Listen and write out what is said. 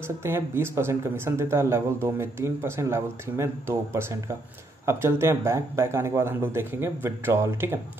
सकते हैं 20% कमीशन देता है, लेवल 2 में 3%, लेवल 3 में 2% का। अब चलते हैं बैक। बैक आने के बाद हम लोग देखेंगे विड्रॉल, ठीक है।